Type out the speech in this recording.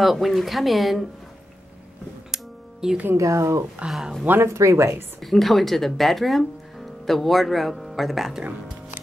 When you come in, you can go one of three ways. You can go into the bedroom, the wardrobe, or the bathroom.